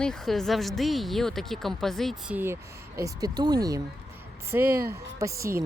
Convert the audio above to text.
Них завжди є отакі композиції з петунії. Це постійно.